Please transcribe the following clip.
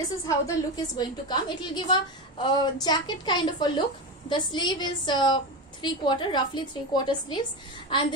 This is how the look is going to come. It will give a jacket kind of a look. The sleeve is 3/4, roughly 3/4 sleeves, and